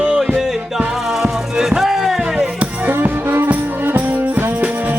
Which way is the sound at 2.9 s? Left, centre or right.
Right.